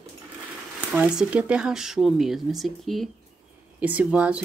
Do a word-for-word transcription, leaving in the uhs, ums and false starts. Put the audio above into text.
Ó, esse aqui até rachou mesmo. Esse aqui, esse vaso.